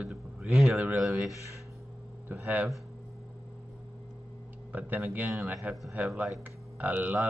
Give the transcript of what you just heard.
Really, really wish to have. But then again, I have to have like a lot.